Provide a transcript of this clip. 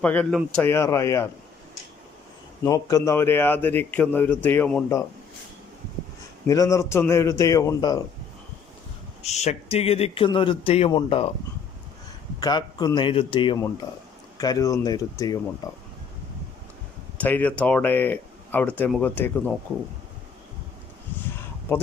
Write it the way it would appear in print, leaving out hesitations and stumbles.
പകലും തയ്യാറായാൽ നോക്കുന്നവരെ ആദരിക്കുന്ന ഒരു ദൈവമുണ്ട്, നിലനിർത്തുന്ന ഒരു ദൈവമുണ്ട്, ശക്തീകരിക്കുന്ന ഒരു ദൈവമുണ്ട്, കാക്കുന്ന ഒരു ദൈവമുണ്ട്, കരുതുന്ന ഒരു ദൈവമുണ്ട്. ധൈര്യത്തോടെ അവിടുത്തെ മുഖത്തേക്ക് നോക്കൂ.